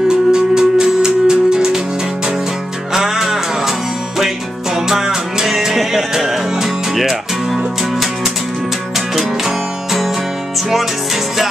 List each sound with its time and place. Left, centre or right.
0.1 s music: centre
2.9 s music: centre
4.8 s music: centre